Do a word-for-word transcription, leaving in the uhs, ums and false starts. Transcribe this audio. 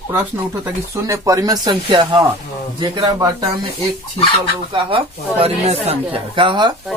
प्रश्न उठता कि शून्य परिमेय संख्या है, जेकरा बाटा में एक छिपल बा का है परिमेय संख्या। का है?